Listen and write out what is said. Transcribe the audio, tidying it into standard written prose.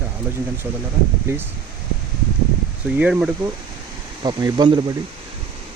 ఆలోచించండి సోదరులారా, please. So ఈ ఏడు మటుకు పాపం ఇబ్బందులు పడి.